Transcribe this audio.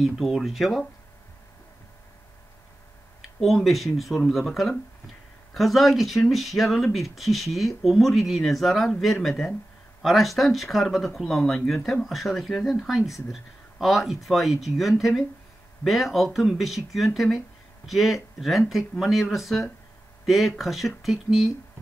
Doğru cevap. 15. sorumuza bakalım. Kaza geçirmiş yaralı bir kişiyi omuriliğine zarar vermeden araçtan çıkarmada kullanılan yöntem aşağıdakilerden hangisidir? A. İtfaiyeci yöntemi, B. Altın beşik yöntemi, C. Rentek manevrası, D. Kaşık tekniği.